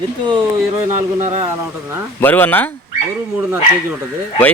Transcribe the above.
ఎత్తు 24.5 అలా ఉంటుందా. బరువు అన్న? బరువు 3.5 కేజీ ఉంటుంది. వయసు?